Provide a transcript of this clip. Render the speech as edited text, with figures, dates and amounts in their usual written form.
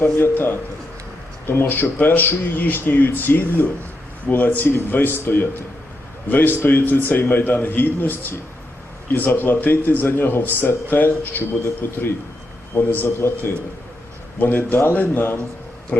Пам'ятати, тому що першою їхньою ціллю була ціль вистояти, вистояти цей Майдан Гідності і заплатити за нього все те, що буде потрібно. Вони заплатили. Вони дали нам.